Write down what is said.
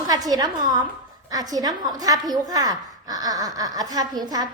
ค่ะฉีดน้ำหอมฉีดน้ำหอมทาผิวค่ะ ทาผิวทา